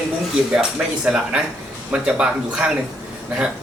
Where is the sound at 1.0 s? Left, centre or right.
Centre.